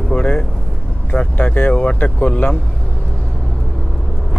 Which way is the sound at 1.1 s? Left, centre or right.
Left.